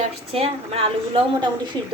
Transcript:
আসছে, আমার আলুগুলোও মোটামুটি সিদ্ধ।